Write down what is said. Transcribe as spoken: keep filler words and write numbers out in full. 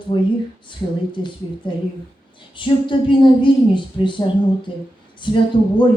Твоїх схилитись вівтарів, щоб тобі на вірність присягнути, святу волю.